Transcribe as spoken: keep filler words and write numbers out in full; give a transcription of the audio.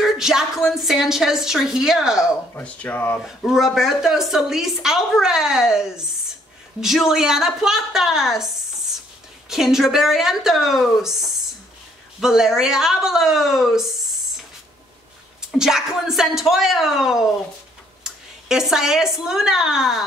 Jacqueline Sanchez Trujillo. Nice job. Roberto Solis Alvarez. Juliana Platas. Kendra Barrientos. Valeria Avalos. Jacqueline Santoyo. Isaias Luna.